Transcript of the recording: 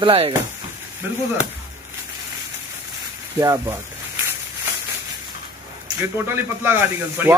पतला आएगा। बिल्कुल सर। क्या बात। ये टोटली पतला आर्टिकल।